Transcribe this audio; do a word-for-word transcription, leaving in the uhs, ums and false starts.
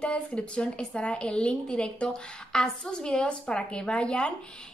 Descripción estará el link directo a sus videos para que vayan.